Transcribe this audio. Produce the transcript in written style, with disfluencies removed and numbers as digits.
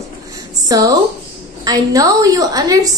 So, I know you understand.